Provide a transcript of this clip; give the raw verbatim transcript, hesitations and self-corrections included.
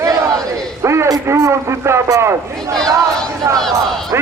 CITU Zindabad.